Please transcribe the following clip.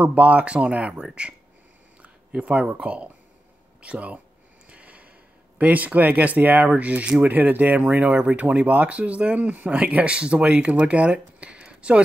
Box on average, if I recall. So basically, I guess the average is you would hit a Dan Marino every 20 boxes then, I guess is the way you can look at it. So